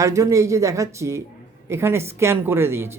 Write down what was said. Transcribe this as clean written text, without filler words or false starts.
তার জন্য এই যে দেখাচ্ছি, এখানে স্ক্যান করে দিয়েছে।